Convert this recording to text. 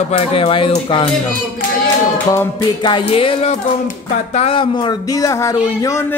Para que vaya educando. Con picayelo, con patadas, mordidas, aruñones.